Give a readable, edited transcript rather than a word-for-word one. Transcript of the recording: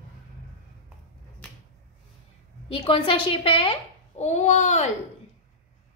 ये कौन सा शेप है? ओवल।